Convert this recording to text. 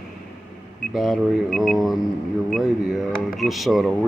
battery on your radio just so it'll